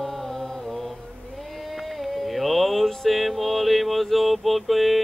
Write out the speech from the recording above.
Još se molimo za upokojenje.